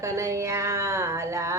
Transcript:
Kanaiya.